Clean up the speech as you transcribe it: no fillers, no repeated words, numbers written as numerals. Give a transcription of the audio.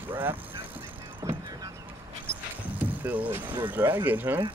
Wrap. Feel a little draggage, huh?